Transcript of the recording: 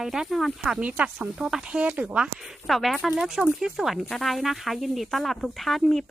แน่นอนค่ะ มีจัดส่งทั่วประเทศหรือว่าจะแวะมาเลือกชมที่สวนก็ได้นะคะ ยินดีต้อนรับทุกท่านมี